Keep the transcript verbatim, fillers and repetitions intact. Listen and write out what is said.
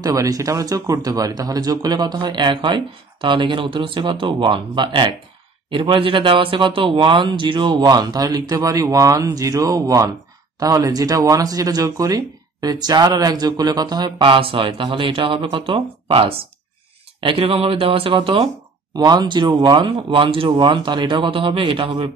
পারি, সেটা আমরা যোগ করতে পারি। তাহলে যোগ করলে কত হয়? এক হয়। তাহলে এখানে উত্তর হচ্ছে কত? ওয়ান বা এক। এরপরে যেটা দেওয়া আছে কত? One zero one, তাহলে লিখতে পারি one zero one. তাহলে যেটা ওয়ান আছে সেটা যোগ করি, তাহলে চার আর এক যোগ করলে কত হয়? পাঁচ হয়। তাহলে এটা হবে কত? পাঁচ। একই রকম ভাবে দেওয়া আছে কত? One zero one one zero one, তাহলে এটাও কত হবে? এটা হবে।